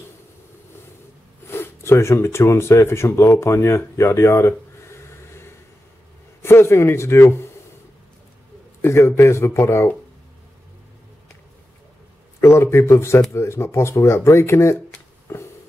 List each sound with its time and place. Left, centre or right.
1.5 s a man's voice: left
8.8 s speech: left
12.4 s speech: left
15.3 s a sound: left